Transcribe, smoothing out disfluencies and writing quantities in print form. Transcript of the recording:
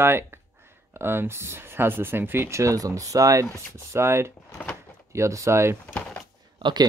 Has the same features on the side, this is the side, the other side. Okay.